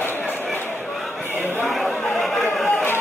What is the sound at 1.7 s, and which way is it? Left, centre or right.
Chatter, centre.